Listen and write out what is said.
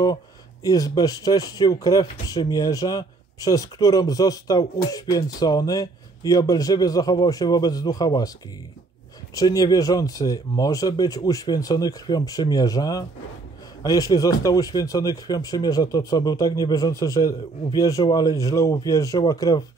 I zbezcześcił krew przymierza, przez którą został uświęcony i obelżywie zachował się wobec ducha łaski. Czy niewierzący może być uświęcony krwią przymierza? A jeśli został uświęcony krwią przymierza, to co? Był tak niewierzący, że uwierzył, ale źle uwierzył, a krew